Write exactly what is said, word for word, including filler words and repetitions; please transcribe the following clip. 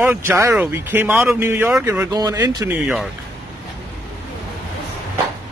Gyro. We came out of New York and we're going into New York.